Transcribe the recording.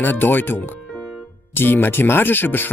Deutung. Die mathematische Beschreibung